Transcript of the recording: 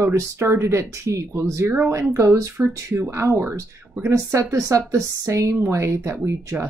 Is started at t equals 0 and goes for 2 hours. We're going to set this up the same way that we just